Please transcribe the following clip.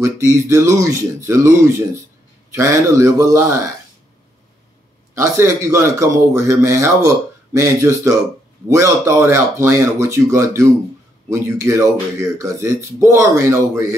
With these delusions, illusions, trying to live a lie. I say if you're going to come over here, man, have a, man, just a well thought out plan of what you're going to do when you get over here, because it's boring over here.